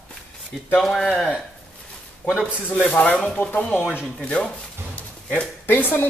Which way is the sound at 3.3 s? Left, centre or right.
Left.